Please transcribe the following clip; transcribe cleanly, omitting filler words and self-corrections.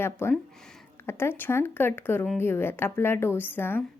आपण आता छान कट करून घेऊयात आपला डोसा.